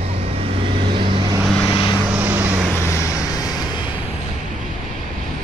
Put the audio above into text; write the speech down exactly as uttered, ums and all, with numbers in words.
(no speech)